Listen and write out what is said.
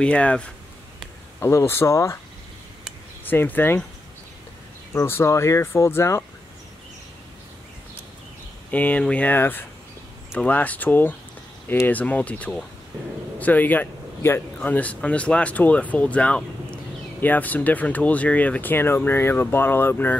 We have a little saw, same thing. Little saw here folds out. And we have the last tool is a multi-tool. So you got on this last tool that folds out, you have some different tools here. You have a can opener, you have a bottle opener.